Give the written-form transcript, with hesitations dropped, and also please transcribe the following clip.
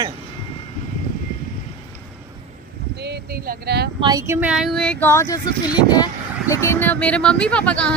नहीं लग रहा है, मायके में आए हुए गांव जैसा फीलिंग है, लेकिन मेरे मम्मी पापा कहाँ?